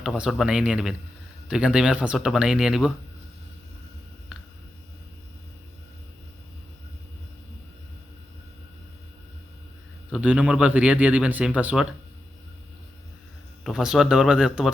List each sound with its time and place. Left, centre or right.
0.0 s a man's voice: centre
10.1 s a man's voice: centre
13.7 s a man's voice: centre